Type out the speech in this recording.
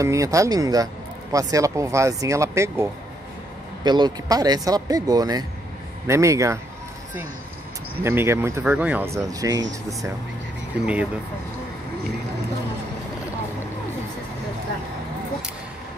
A minha tá linda. Passei ela pro vasinho, ela pegou. Pelo que parece, ela pegou, né? Né, amiga? Sim. Minha amiga é muito vergonhosa. Gente do céu. Que medo.